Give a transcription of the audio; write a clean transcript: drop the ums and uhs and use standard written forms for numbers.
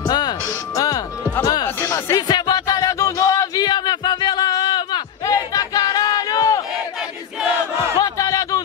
Isso é Batalha do 9, a minha favela ama. Eita caralho! Eita desgrama! Batalha do